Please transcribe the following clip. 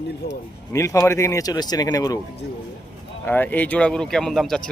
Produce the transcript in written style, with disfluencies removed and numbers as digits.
নীলফামারী থেকে নিয়ে চলে এসেছেন এখানে গরু। এই জোড়া গরু কেমন দাম চাচ্ছিলেন?